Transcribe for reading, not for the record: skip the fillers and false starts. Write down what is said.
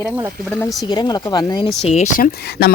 ഇവിടെ നിന്ന് ശിഖരങ്ങളൊക്കെ വന്നതിന് ശേഷം.